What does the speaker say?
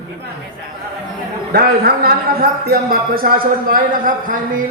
ได้ทั้งนั้นนะครับ เตรียมบัตรประชาชนไว้นะครับ ใครมี